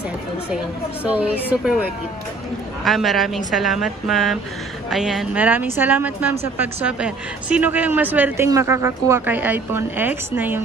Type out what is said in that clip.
Cellphone sa inyo. So, super worth it. Ah, maraming salamat, ma'am. Ayan, maraming salamat, ma'am, sa pag-swap. Ayan. Sino kayang maswerteng makakakuha kay iPhone X na yung